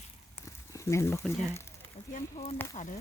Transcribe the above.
แม่นบ่คุณยาย กระเทียมโทนเด้อค่ะเด้อ